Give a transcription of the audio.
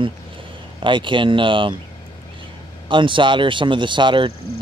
I can unsolder some of the solder